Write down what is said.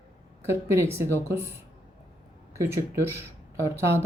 41 eksi 9 küçüktür 4A'dan.